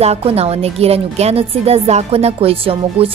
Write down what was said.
Zakona o negiranju genocida, zakona koji će omogućiti